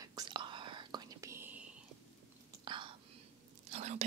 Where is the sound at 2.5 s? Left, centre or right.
Centre.